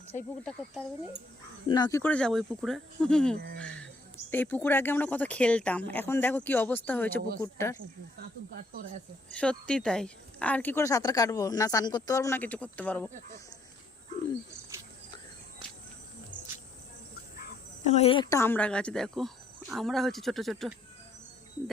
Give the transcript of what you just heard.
সেই পুকুরটা করতে পারবে না? না, কি করে যাবো ওই পুকুরে? তো এই পুকুরে আগে আমরা কত খেলতাম, এখন দেখো কি অবস্থা হয়েছে পুকুরটার। সত্যি তাই, আর কি করে সাঁতার কাটবো না, স্নান করতে পারবো না, কিছু করতে পারবো। দেখো এই একটা আমড়া গাছ, দেখো আমড়া হচ্ছে ছোট ছোট।